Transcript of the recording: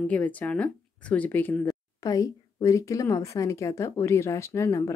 സംഖ്യ വെച്ചാണ് സൂചിപ്പിക്കുന്നത്. പൈ ഒരിക്കലും അവസാനിക്കാത്ത ഒരു ഇറാഷണൽ നമ്പർ.